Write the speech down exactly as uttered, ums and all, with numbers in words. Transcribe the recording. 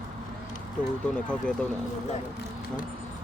တူတုံးနေခောက်ဆွဲတုံးနေအလှမယ်နော်။